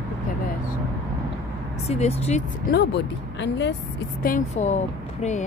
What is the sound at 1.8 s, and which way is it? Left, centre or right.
Speech, left.